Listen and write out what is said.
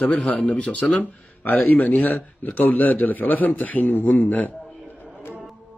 النبي صلى الله عليه وسلم على إيمانها لقول الله جل في علاه فامتحنوهن.